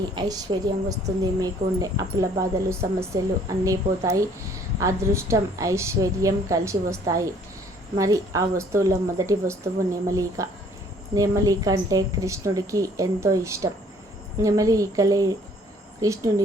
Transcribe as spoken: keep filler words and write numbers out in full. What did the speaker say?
ఐశ్వర్యం వస్తుంది. మీకు ఉండే అప్పుల బాధలు, సమస్యలు అన్నీ పోతాయి. అదృష్టం, ఐశ్వర్యం కలిసి వస్తాయి. మరి ఆ వస్తువులో మొదటి వస్తువు నెమలిక. నెమలిక అంటే కృష్ణుడికి ఎంతో ఇష్టం. నెమలి ఈకలే కృష్ణుడి.